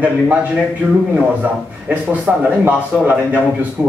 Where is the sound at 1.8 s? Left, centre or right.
Centre.